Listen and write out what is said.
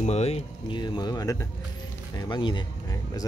Mới như mới mà đứt này. Đấy, bác nhìn này. Đấy,